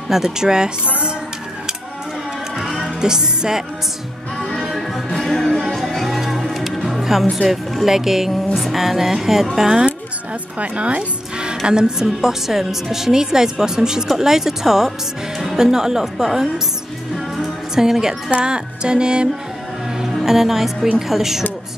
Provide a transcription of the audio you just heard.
Another dress. This set comes with leggings and a headband. That's quite nice. And then some bottoms, because she needs loads of bottoms. She's got loads of tops, but not a lot of bottoms. So I'm going to get that denim and a nice green colour shorts.